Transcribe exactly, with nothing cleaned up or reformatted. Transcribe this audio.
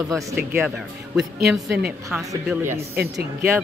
Of us together with infinite possibilities, Yes. and together.